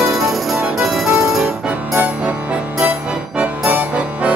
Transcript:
(no speech)